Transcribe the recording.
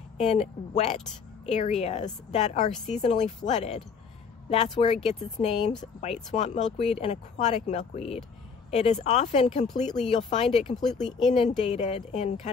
in wet areas that are seasonally flooded. That's where it gets its names, white swamp milkweed and aquatic milkweed. It is often completely, you'll find it completely inundated in kind